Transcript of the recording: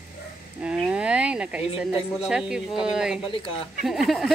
Ay, nakaisa na si Hinintay mo lang Chucky kami Boy. makabalik ah.